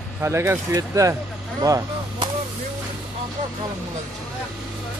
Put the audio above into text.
Xohlagan цвет da bor. Oqlar qalin bo'ladi ichida.